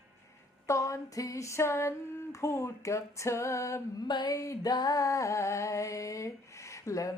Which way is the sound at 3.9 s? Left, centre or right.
Left.